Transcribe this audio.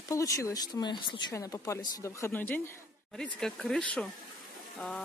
Получилось, что мы случайно попали сюда в выходной день. Смотрите, как крышу.